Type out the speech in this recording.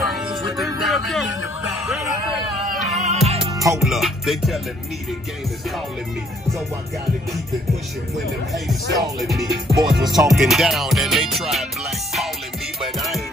With the diamond in the back. Hold up, they telling me the game is calling me, so I gotta keep it pushing when them haters calling me. Boys was talking down and they tried blackballing me, but I ain't.